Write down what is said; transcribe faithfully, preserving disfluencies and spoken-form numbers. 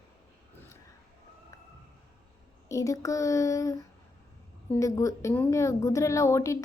இதுக்கு இந்த கு இங்கே குதிரைலாம் ஓட்டிட்டு.